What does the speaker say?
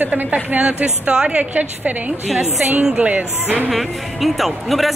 Você também está criando a tua história, que é diferente, né? Sem inglês. Então, no Brasil